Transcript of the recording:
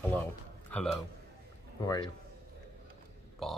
Hello. Hello. Who are you? Bob.